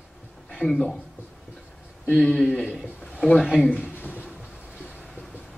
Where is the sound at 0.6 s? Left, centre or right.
Left.